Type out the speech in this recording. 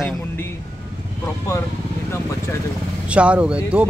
मुंडी प्रॉपर एकदम बच्चा है देखो। 4 हो गए, 2।